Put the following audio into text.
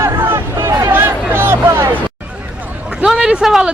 Кто нарисовал?